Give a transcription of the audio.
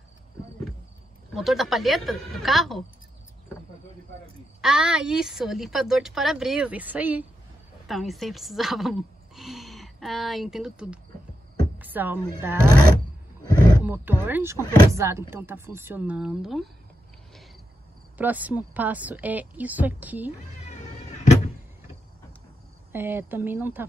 Motor da palheta do carro? Limpador de para-brisa. Ah, isso, limpador de para-brisa, isso aí. Então, isso aí precisava... Ah, entendo tudo. Precisava mudar o motor, a gente comprou usado, então tá funcionando. Próximo passo é isso aqui. É, também não tá